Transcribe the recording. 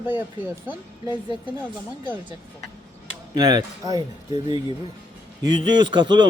Yapıyorsun. Lezzetini o zaman göreceksin. Evet. Aynı dediği gibi. %100 katılıyorum.